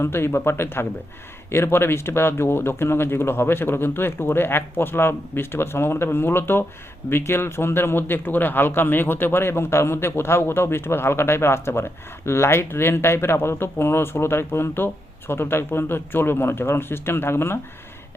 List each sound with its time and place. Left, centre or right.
0.0 s speech: left